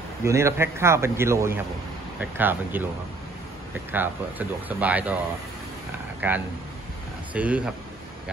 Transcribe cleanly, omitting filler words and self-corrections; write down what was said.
อยู่นี่เราแพ็คข้าวเป็นกิโลอย่างนี้ครับผมแพ็คข้าวเป็นกิโลครับ แพ็คข้าวเพื่อสะดวกสบายต่อ การ ซื้อครับ